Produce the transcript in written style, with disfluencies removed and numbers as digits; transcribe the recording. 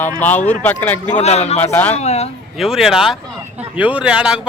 మా ఊరు పక్కన అగ్నిగుండాలన్నమాట. ఎవరు ఏడా? ఎవరు ఏడా?